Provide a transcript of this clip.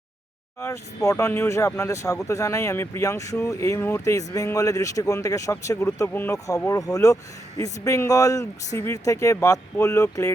Spot on নিউজে আপনাদের স্বাগত জানাই। আমি প্রিয়াংশু। এই মুহূর্তে ইস্টবেঙ্গলের দৃষ্টিকোণ থেকে সবচেয়ে গুরুত্বপূর্ণ খবর হলো, ইস্টবেঙ্গল শিবির থেকে বাদ পড়ল।